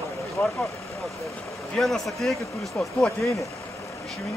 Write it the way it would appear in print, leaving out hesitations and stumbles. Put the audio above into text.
Tvarko. Vienas ateikit, kuris tos. Tu ateini. Išimini.